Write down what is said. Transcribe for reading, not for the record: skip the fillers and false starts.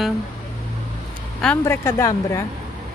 Ambrekadabra.